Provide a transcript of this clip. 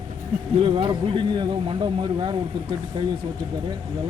இதில் வேறு பில்டிங் ஏதோ மண்டபம் மாதிரி வேறு ஒருத்தர் கட்டி கைவசம் வச்சுருக்காரு. இதெல்லாம்.